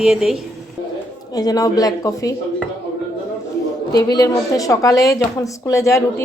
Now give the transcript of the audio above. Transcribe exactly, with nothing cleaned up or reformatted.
দিয়ে দেই। এই যে নাও ব্ল্যাক কফি। টেবিলের মধ্যে সকালে যখন স্কুলে যায় রুটি।